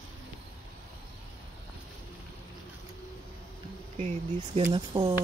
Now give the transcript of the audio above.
Okay, this gonna fall.